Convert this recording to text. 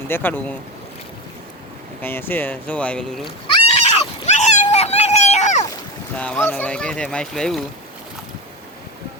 દેખાડું હું. એક અહીંયા છે, જો આવેલું છું. માનવભાઈ કે છે માછલું આવ્યું.